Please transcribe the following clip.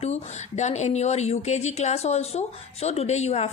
To done in your UKG class also. So today you have